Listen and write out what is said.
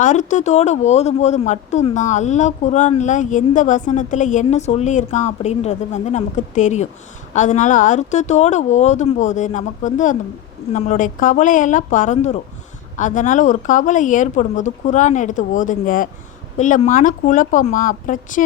அர்த்தத்தோடு ஓதும்போது மட்டும்தான் அல்லாஹ் குர்ஆனில் எந்த வசனத்தில் என்ன சொல்லியிருக்கான் அப்படின்றது வந்து நமக்கு தெரியும். அதனால் அர்த்தத்தோடு ஓதும்போது நமக்கு வந்து அந்த நம்மளுடைய கவலையெல்லாம் பறந்துடும். அதனால் ஒரு கவலை ஏற்படும் போது குர்ஆன் எடுத்து ஓதுங்க. இல்லை மனக்குழப்பமாக பிரச்சனை.